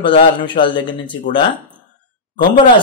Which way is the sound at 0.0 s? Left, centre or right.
Centre.